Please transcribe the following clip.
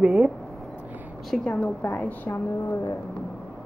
Je sais qu'il y en a aux pêches, il y en a.